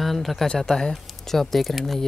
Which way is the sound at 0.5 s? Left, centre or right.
Centre.